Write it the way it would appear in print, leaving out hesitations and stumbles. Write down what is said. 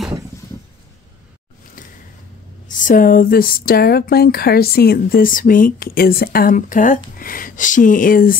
So the star of my car seat this week is Amka. She is